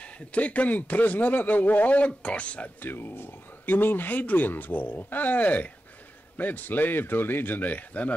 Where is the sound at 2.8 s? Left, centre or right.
Left.